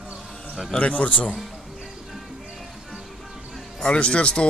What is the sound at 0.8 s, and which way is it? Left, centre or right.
Speech, left.